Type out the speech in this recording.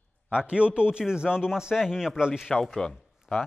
Aqui eu estou utilizando uma serrinha para lixar o cano, tá?